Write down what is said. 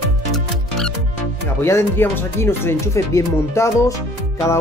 Venga, pues ya tendríamos aquí nuestros enchufes bien montados, cada